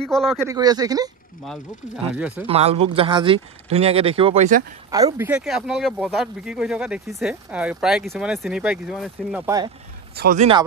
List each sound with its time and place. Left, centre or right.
0.0 s speech: centre
0.4 s speech: centre
2.1 s speech: centre
2.4 s speech: right
4.9 s speech: centre
10.1 s a man's voice: right